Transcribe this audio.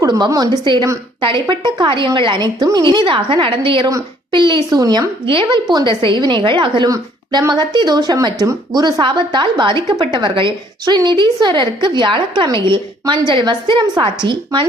குடும்பம் ஒன்று சேரும். தடைப்பட்ட காரியங்கள் அனைத்தும் இனிதாக நடந்தேறும். பில்லி சூன்யம், ஏவல் போன்ற செய்வினைகள் அகலும். பிரம்மகத்தி தோஷம் மற்றும் குரு சாபத்தால் பாதிக்கப்பட்டவர்கள் ஸ்ரீ நிதீஸ்வரருக்கு வியாழக்கிழமையில் மஞ்சள் வஸ்திரம் சாற்றி